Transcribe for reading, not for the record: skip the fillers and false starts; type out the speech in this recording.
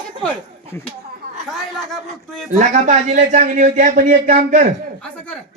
पळ. काय लागा बोलतोय? लगा भाजी लय चांगली होती, पण एक काम कर. असं कर.